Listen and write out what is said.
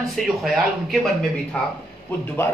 से जो ख्याल उनके मन में भी था वो दोबारा।